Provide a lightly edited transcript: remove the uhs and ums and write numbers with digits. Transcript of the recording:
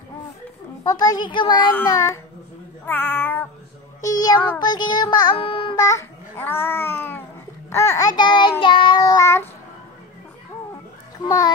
Mau pergi kemana? Iya, mau pergi ke rumah Mbah. Jalan-jalan. Kemana?